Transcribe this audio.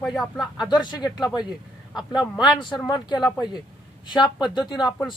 पाहिजे, आपला आदर्श घेतला पाहिजे, आपला मान सन्मान केला पाहिजे. ह्या पद्धतीनं आपण.